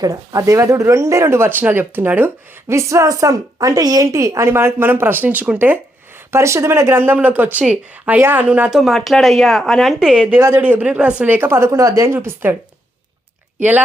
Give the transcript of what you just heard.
ఇక్కడ ఆ దేవాదేవుడు రెండే రెండు వచనాలు చెప్తున్నాడు. విశ్వాసం అంటే ఏంటి అని మనం ప్రశ్నించుకుంటే పరిశుద్ధమైన గ్రంథంలోకి వచ్చి అయ్యా నువ్వు నాతో మాట్లాడయ్యా అని అంటే దేవాదేవుడు హెబ్రీయులకు రాసిన లేఖ 11వ అధ్యాయం చూపిస్తాడు. ఎలా?